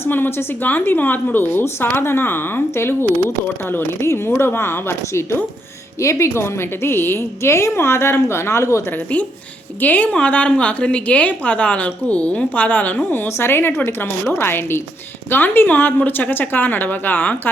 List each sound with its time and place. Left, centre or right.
0.0 s a woman's voice: left
4.0 s a woman's voice: left
4.4 s a woman's voice: left
6.0 s a woman's voice: left
9.8 s a woman's voice: left
13.2 s a woman's voice: left